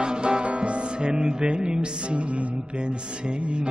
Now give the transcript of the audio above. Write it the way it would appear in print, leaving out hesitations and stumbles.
Sen benimsin, ben senin.